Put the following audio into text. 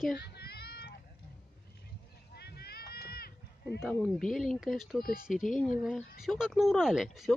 Вон там он беленькое что-то, сиреневое. Все как на Урале, все.